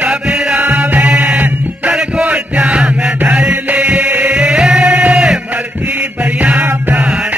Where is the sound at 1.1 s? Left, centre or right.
Centre.